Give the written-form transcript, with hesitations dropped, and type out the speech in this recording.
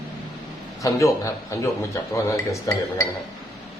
คันโยกนะครับคันโยกมือจับตัวนั้นเป็นสแตนเลสเหมือนกันนะฮะ